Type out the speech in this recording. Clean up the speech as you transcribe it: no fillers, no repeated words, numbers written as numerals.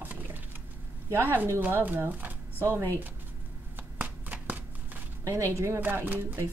Here. Y'all have new love though. Soulmate. And they dream about you. They